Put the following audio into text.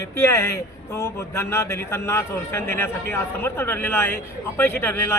API आहे तो बौद्धांना, दलितांना संरक्षण देण्यासाठी असमर्थ ठरलेला आहे, अपयशी ठरलेला आहे.